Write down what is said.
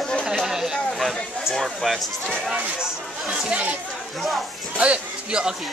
I have four classes today. Nice. Okay, yeah, okay.